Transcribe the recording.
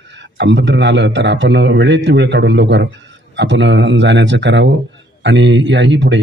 आमंत्रण आलं तर आपण वेळेत वेळ काढून लवकर आपण जाण्याचं करावं आणि याही पुढे.